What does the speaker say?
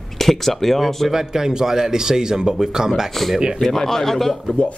Kicks up the arse. We've had games like that this season, but we've come back in it. Yeah, maybe the Watford.